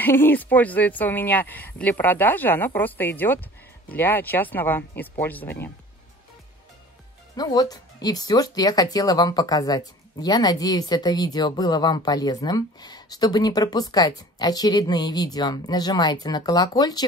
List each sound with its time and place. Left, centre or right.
0.0 s speech: centre
7.3 s speech: centre